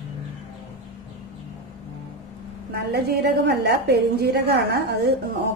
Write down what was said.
നല്ല ജീരകമല്ല, പെരുംജീരകമാണ്. അത്.